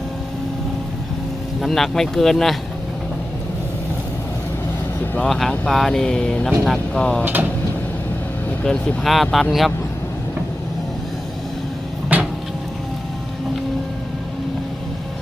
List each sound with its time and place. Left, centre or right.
1.6 s speech: centre
5.2 s speech: centre
8.6 s speech: centre
12.1 s vehicle: centre